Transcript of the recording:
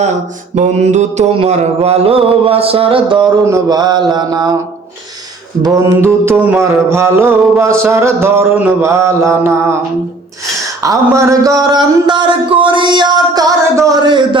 বন্ধু তোমার ভালোবাসার ধরন ভালা না, বন্ধু তোমার ভালোবাসার ধরন ভালা না। আমার ঘর আন্ধার করিয়া কার ঘরে।